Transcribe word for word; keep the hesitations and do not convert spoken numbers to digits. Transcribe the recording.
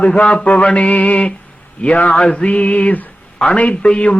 பாதுகாப்பவனே, யா அசீஸ், அனைத்தையும்.